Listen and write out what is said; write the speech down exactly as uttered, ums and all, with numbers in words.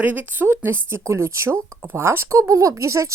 При відсутності колючок важко було б їжачку.